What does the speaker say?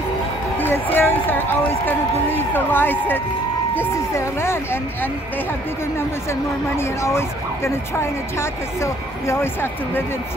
The Azeris are always going to believe the lies that this is their land, and they have bigger numbers and more money and always going to try and attack us, so we always have to live in fear.